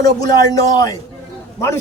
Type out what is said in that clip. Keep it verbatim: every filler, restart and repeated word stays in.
বুলার নয়। মানুষ।